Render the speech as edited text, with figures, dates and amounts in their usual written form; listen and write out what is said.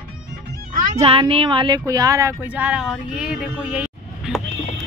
जाने वाले कोई आ रहा है, कोई जा रहा है। और ये देखो यही।